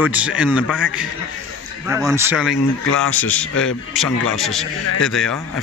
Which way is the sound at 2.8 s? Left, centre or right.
Left.